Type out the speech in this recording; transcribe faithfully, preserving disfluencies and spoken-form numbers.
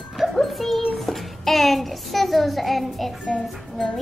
Oopsies. And scissors, and it says Lily.